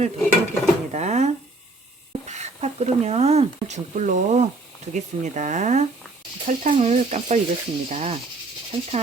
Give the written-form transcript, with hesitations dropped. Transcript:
덮어놓겠습니다. 팍팍 끓으면 중불로 두겠습니다. 설탕을 깜빡 잊었습니다. 설탕.